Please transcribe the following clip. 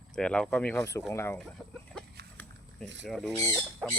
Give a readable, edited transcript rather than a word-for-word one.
แต่เราก็มีความสุขของเรานะครับ นี่ก็ดูธรรม